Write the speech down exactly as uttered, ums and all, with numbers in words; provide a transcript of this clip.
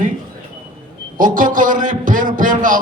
ఒక్కొక్కరిని పేరు పేరున.